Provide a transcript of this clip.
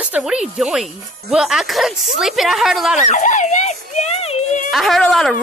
Sister, what are you doing? Well, I couldn't sleep and I heard a lot of.